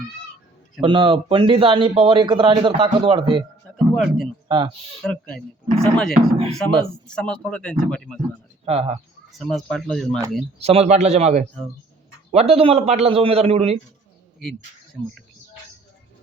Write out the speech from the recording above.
पण पंडित आणि पवार एकत्र आले तर ताकद वाढते. ताकद वाढते ना. फरक काय नाही, समाज आहे, समाज थोडा त्यांच्या पाठीमागे जाणार आहे. हा हा समाज पाटलाच्याच मागे आहे ना. समाज पाटलाच्या मागे. हो. वाटतं तुम्हाला पाटलांचा उमेदवार निवडून येईल? येईल 100%.